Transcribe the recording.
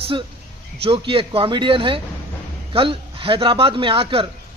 जो कि एक कॉमेडियन है, कल हैदराबाद में आकर।